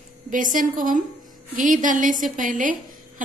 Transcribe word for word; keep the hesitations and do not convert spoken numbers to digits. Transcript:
बेसन को हम घी डालने से पहले।